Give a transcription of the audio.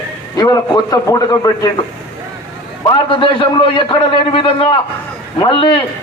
ఇవాళ కొత్త బూటకం పెట్టిండు. భారతదేశంలో ఎక్కడ లేని విధంగా మళ్ళీ.